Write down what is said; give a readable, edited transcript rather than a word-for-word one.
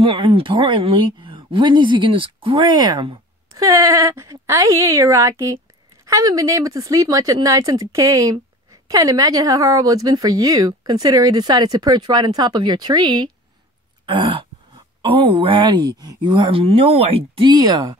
More importantly, when is he gonna scram? I hear you, Rocky. Haven't been able to sleep much at night since it came. Can't imagine how horrible it's been for you, considering he decided to perch right on top of your tree. Oh, Ratty, you have no idea.